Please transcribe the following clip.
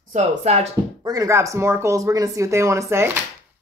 So, Sag, we're going to grab some oracles. We're going to see what they want to say.